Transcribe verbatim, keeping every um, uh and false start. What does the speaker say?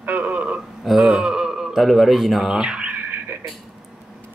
เออเออ เออ တဘလဘာရကြီးနော်။